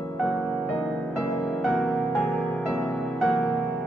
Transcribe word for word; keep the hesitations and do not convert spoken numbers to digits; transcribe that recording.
(no speech)